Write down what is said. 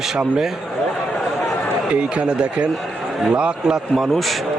সামনে এইখানে দেখেন লাখ লাখ মানুষ।